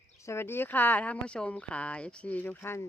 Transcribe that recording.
สวัสดีค่ะท่านผู้ชมค่ะ FC ทุกท่าน